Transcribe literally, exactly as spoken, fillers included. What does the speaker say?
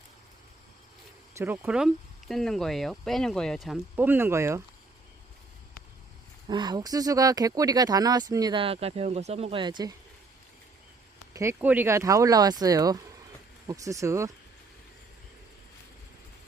조로크롬 뜯는 거예요. 빼는 거예요. 참 뽑는 거예요. 아, 옥수수가 개꼬리가 다 나왔습니다. 아까 배운 거 써먹어야지. 개꼬리가 다 올라왔어요. 옥수수.